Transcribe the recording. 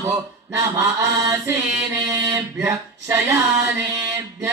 नम आसीनेभ्यः शयानेभ्यः।